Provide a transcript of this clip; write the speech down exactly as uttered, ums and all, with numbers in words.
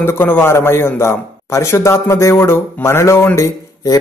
పొందుకుని వారమై ఉందాం. పరిశుద్ధాత్మ దేవుడు మనలో ఉండి ఏ